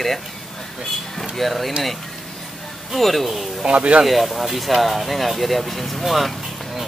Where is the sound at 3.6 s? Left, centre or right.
Right.